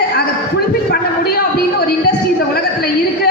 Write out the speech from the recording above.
அதை ஃபுல்ஃபில் பண்ண முடியும் அப்படின்னு ஒரு இண்டஸ்ட்ரி இந்த உலகத்தில் இருக்கு.